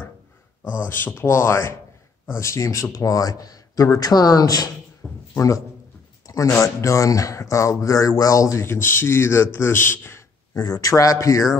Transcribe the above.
supply, steam supply. The returns were not done very well. You can see that there's a trap here.